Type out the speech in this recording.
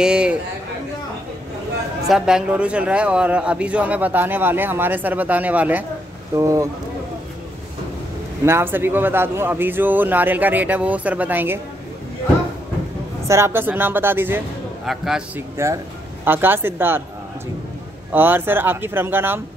ये सब बेंगलुरु चल रहा है और अभी जो हमें बताने वाले हैं, हमारे सर बताने वाले हैं, तो मैं आप सभी को बता दूं अभी जो नारियल का रेट है वो सर बताएंगे। सर आपका शुभ नाम बता दीजिए। आकाश सिकदार। आकाश सिकदार जी। और सर आपकी फर्म का नाम?